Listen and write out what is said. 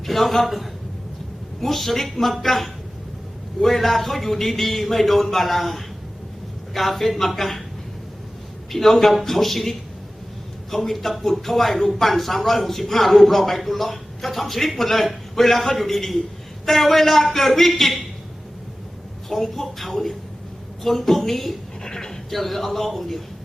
พี่น้องครับ มุชริกมักกะ เวลาเขาอยู่ดีๆ ไม่โดนบาลา กาเฟรมักกะ พี่น้องครับเขาชิริก เขามีตะกรุดเขาไหว้รูปปั้น365รูปรอบไบตุลลอฮ์เขาทำชิริกหมดเลย เวลาเขาอยู่ดีๆ แต่เวลาเกิดวิกฤต ของพวกเขาเนี่ย คนพวกนี้ จะเหลืออัลลอฮ์องเดียว